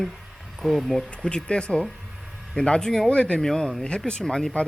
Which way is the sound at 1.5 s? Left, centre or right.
Left.